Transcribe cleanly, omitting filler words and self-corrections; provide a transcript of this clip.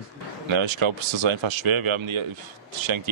Ja, ich glaube, es ist einfach schwer. Wir haben ich denke, die